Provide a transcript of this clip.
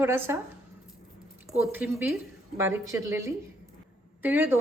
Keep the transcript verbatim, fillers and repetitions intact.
थोडासा कोथिंबीर बारीक चिरलेली, तीळ दोन.